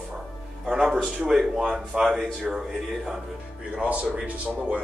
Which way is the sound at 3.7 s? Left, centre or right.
Right.